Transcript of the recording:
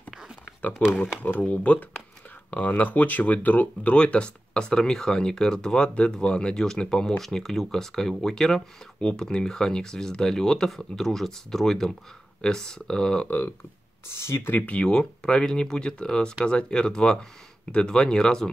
Такой вот робот. Находчивый дроид-астромеханик R2-D2, надежный помощник Люка Скайуокера, опытный механик звездолетов, дружит с дроидом C-3PO, правильнее будет сказать, R2-D2 ни разу.